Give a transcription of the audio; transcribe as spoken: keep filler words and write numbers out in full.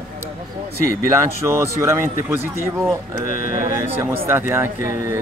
Sì, bilancio sicuramente positivo, eh, siamo stati anche